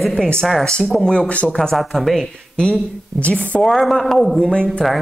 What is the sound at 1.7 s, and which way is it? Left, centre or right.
Speech, centre.